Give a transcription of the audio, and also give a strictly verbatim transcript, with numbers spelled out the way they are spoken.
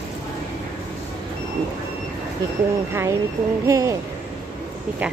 มีกรุงไทย มีกรุงเทพ มีก